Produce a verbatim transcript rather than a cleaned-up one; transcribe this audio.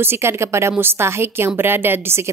Distribusikan kepada mustahik yang berada di sekitar.